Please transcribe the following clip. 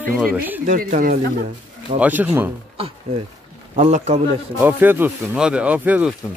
Kardeş? 4 tane alayım ya. Açık mı? Evet. Allah kabul etsin. Afiyet olsun. Hadi afiyet olsun.